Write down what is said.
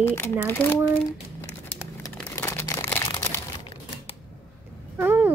Another one. Oh.